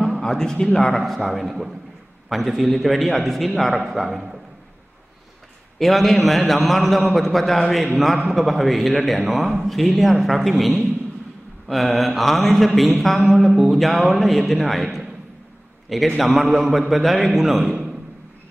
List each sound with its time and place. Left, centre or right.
0.2 s a man's voice: centre
0.9 s mantra: centre
5.8 s mantra: centre